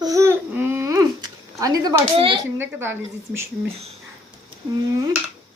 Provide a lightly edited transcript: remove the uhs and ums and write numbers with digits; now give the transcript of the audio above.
Anne de baksın bakayım ne kadar lezzetmiş şimdi.